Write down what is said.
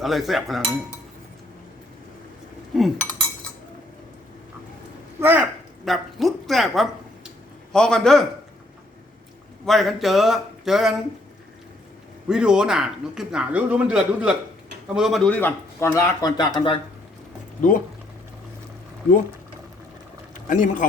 อะไรแซ่บขนาดนี้ แซ่บแบบสุดแซ่บครับ พอกันเด้อ ไว้กันเจอกัน วิดีโอหน้า ดูคลิปหน้า ดูมันเดือด ดูเดือด เอามือมาดูนี่ก่อน ก่อนลา ก่อนจากกันไป ดู ดู อันนี้มันของ